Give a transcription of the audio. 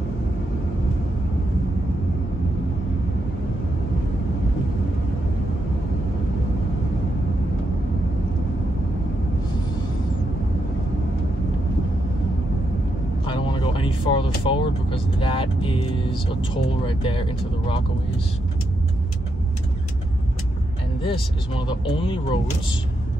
I don't want to go any farther forward because that is a toll right there into the Rockaways. And this is one of the only roads.